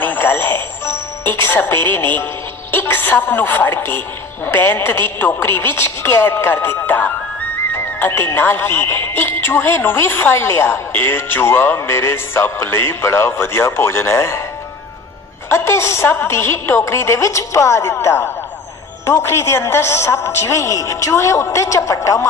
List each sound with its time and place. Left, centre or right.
0.0 s music: left
2.7 s speech: left
6.1 s speech: left
15.4 s a woman's voice: left